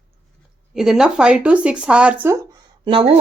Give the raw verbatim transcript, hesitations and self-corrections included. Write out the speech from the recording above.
ಇದನ್ನು five to six hours ನಾವು.